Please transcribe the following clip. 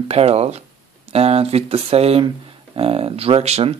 Parallel and with the same direction.